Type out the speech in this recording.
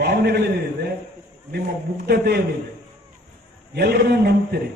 ಭಾವನೆಗಳೇನಿದೆ, ನಿಮ್ಮ ಮುಗ್ಧತೆ ಏನಿದೆ, ಎಲ್ಲರನ್ನೂ ನಂಬ್ತೀರಿ.